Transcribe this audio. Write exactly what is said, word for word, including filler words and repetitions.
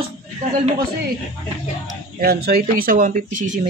Tagal mo kasi. Ayan, so ito yung sa one fifty c c.